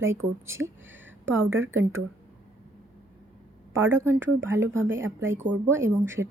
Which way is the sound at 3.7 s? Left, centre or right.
Centre.